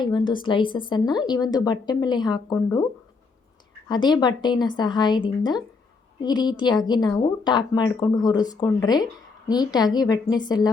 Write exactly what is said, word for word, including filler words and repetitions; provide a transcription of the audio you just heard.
ಈ ಒಂದು ಸ್ಲೈಸಸನ್ನು ಈ ಒಂದು ಬಟ್ಟೆ ಮೇಲೆ ಹಾಕ್ಕೊಂಡು ಅದೇ ಬಟ್ಟೆಯ ಸಹಾಯದಿಂದ ಈ ರೀತಿಯಾಗಿ ನಾವು ಟ್ಯಾಪ್ ಮಾಡಿಕೊಂಡು ಒರೆಸ್ಕೊಂಡ್ರೆ ನೀಟಾಗಿ ವೆಟ್ನೆಸ್ ಎಲ್ಲ.